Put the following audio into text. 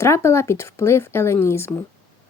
Трапила під вплив еллінізму.